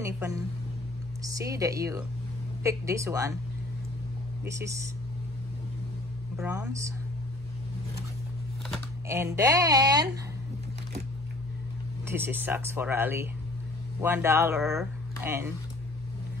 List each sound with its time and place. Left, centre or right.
0.0 s speech: centre
4.5 s speech: centre
6.3 s speech: centre
9.0 s speech: centre
12.1 s speech: centre